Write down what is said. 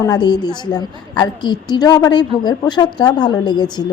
রওনা দিয়ে দিয়েছিলাম। আর কিট্টিরও আবার এই ভোগের প্রসাদটা ভালো লেগেছিল।